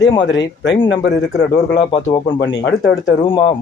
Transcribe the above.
அதே மாதிரி prime number இருக்கிற டோர்களா பார்த்து ஓபன் பண்ணி அடுத்தடுத்த ரூமா.